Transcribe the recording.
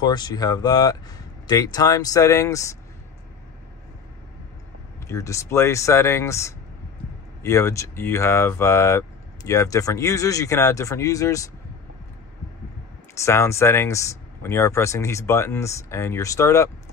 Course, you have that. Date time settings, your display settings. You have different users. You can add different users. Sound settings when you are pressing these buttons, and your startup.